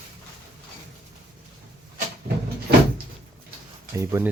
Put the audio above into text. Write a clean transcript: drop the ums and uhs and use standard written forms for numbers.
અહીં બંને.